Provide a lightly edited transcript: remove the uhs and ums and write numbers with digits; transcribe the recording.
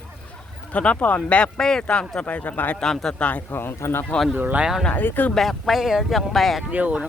ธนพรแบกเป้ตามสบายๆตามสไตล์ของธนพรอยู่แล้วนะนี่คือแบกเป้ยังแบกอยู่นะ